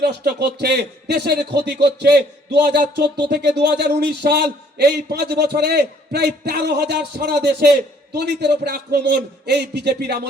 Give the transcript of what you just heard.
নষ্ট করছে, দেশের ক্ষতি করছে। 2014 থেকে 2019 সাল, এই 5 বছরে প্রায় 13,000 সারা দেশে দলিতের উপরে আক্রমণ এই বিজেপির আমলে।